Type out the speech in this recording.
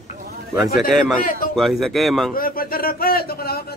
Cuidado si se queman, cuidado si se queman. No me falta el respeto con la vaca.